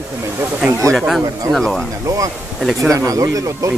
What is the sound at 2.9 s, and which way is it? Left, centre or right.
Speech, right.